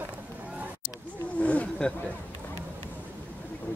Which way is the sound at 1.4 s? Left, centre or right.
Centre.